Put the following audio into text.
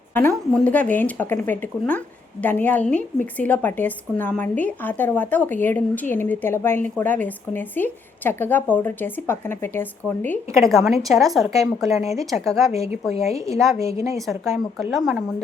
మనం ముందుగా వేయించి పక్కన పెట్టుకున్న ధనియాలని మిక్సీలో పట్టేసుకున్నామండి. ఆ తర్వాత ఒక 7 నుంచి 8 తెల్లబాయల్ని కూడా వేసుకునేసి చక్కగా పౌడర్ చేసి పక్కన పెట్టేసుకోండి. ఇక్కడ గమనించారా, సొరకాయ ముక్కలు అనేది చక్కగా వేగిపోయాయి. ఇలా వేగిన ఈ సొరకాయ ముక్కల్లో మనం ముందు